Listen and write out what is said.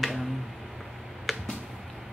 Down.